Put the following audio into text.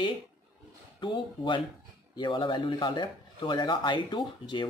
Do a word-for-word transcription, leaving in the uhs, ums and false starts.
two one, ये वाला value निकाल रहे हैं, तो हो जाएगा I two J.